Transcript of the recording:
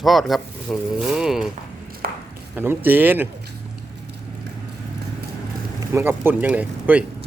ทอดครับอื้อหือ ขนมจีน มันก็ปุ่นยังไงเฮ้ย